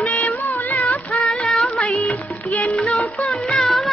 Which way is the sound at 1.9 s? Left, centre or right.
Left.